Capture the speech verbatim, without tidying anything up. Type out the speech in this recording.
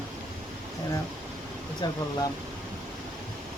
এরা প্রচার করলাম।